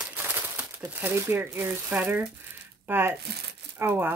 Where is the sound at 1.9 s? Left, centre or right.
Right.